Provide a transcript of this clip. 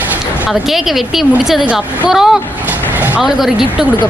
அவள் கேக்கை வெட்டி முடிச்சதுக்கு அப்புறம் அவளுக்கு ஒரு gift கொடுக்க.